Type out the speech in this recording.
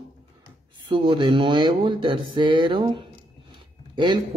Subo de nuevo el tercero, el